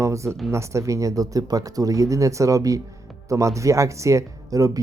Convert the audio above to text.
Nastawienie do typa, który jedyne co robi, to ma dwie akcje, robi.